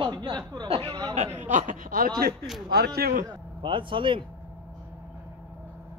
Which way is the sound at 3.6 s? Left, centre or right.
Right.